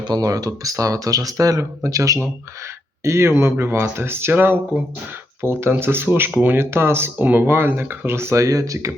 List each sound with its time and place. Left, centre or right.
0.0 s speech: right